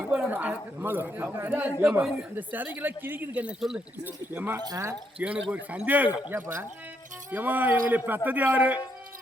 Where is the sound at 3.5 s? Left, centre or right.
Centre.